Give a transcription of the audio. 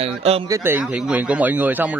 Ôm cái tiền thiện nguyện của mọi người xong.